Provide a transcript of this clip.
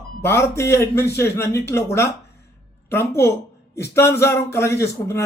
భారతీయ administration అన్నింటిలో కూడా Trump ఇష్టానుసారం కలగజేసుకుంటున్నాడు.